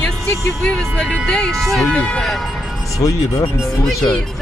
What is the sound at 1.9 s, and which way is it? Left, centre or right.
Speech, centre.